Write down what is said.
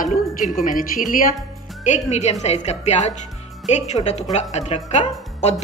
आलू जिनको मैंने छील लिया, एक मीडियम साइज का प्याज, एक छोटा टुकड़ा अदरक का और।